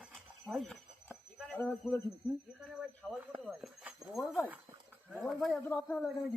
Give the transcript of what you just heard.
ভাই, আরে ভাই, কোথায় ছিলিস তুই? এখানে ভাই ছাগল কোথায় ভাই? গোপাল ভাই, গোপাল ভাই, এত রাত্রেবেলা এখানে কি?